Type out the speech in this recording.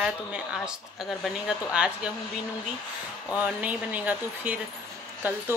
तो मैं आज अगर बनेगा तो आज गेहूँ बीनूँगी और नहीं बनेगा तो फिर कल तो।